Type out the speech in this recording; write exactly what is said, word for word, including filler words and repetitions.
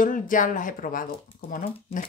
Yo ya las he probado, como no, no es